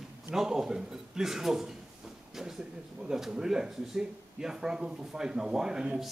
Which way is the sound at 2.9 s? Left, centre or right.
Centre.